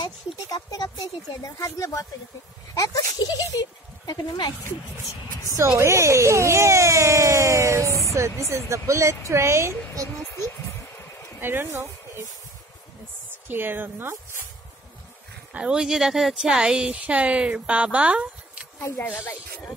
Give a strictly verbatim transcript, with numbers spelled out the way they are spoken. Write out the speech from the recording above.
শীতে কাঁপতে কাঁপতে এসেছে, হাতগুলো বরফ হয়ে গেছে, এত শীত। এখন আমরা আইসক্রিম খাচ্ছি। So yes, so this is the bullet train. Can you see? I don't know if it's clear or not. আর ওই যে দেখা যাচ্ছে আয়েশার বাবা। আইজার বাবা।